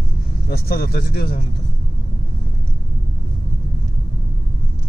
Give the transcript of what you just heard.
Rasta jata si dio jana ta.